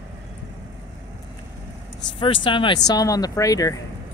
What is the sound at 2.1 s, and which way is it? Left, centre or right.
Speech, left.